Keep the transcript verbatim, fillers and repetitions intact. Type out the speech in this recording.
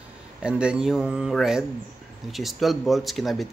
And then yung red, which is twelve volts, kinabit.